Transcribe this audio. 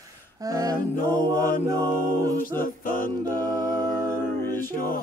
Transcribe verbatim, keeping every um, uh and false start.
And no one knows the thunder is your